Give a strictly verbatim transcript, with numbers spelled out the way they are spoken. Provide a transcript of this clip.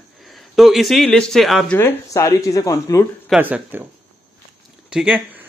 तो इसी लिस्ट से आप जो है सारी चीजें कंक्लूड कर सकते हो, ठीक है।